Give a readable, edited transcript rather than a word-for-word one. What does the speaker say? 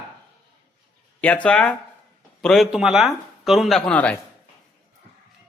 याचा प्रयोग तुम्हाला करून दाखवणार आहे.